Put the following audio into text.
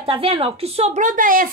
Tá vendo? Ó, o que sobrou da